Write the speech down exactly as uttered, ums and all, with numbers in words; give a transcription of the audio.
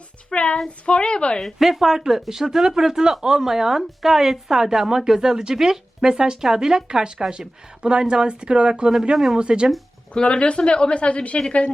Friends forever. Ve farklı, ışıltılı pırıltılı olmayan, gayet sade ama göze alıcı bir mesaj kağıdıyla karşı karşıyayım. Bunu aynı zamanda sticker olarak kullanabiliyor muyum Buse'cim? Kullanabiliyorsun ve o mesajda bir şey dikkat.